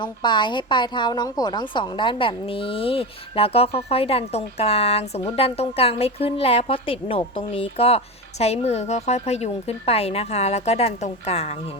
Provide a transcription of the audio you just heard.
ลงไปให้ปลายเท้าน้องโผล่ทั้งสองด้านแบบนี้ แล้วก็ค่อยๆดันตรงกลาง สมมุติดันตรงกลางไม่ขึ้นแล้วเพราะติดโหนกตรงนี้ก็ใช้มือค่อยๆพยุงขึ้นไปนะคะ แล้วก็ดันตรงกลางเห็น